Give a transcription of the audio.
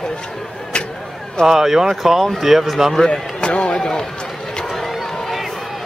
You want to call him? Do you have his number? Yeah. No, I don't.